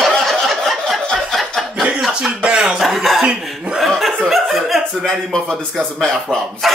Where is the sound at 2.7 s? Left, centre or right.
Centre.